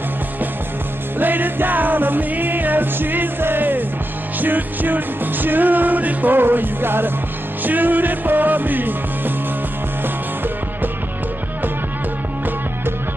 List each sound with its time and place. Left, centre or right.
1.2 s music: right